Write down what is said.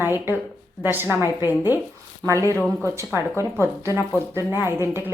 Night దర్శనం అయిపోయింది. మళ్ళీ రూమ్కి వచ్చి పడుకొని పొద్దున్నే 5ంటికి.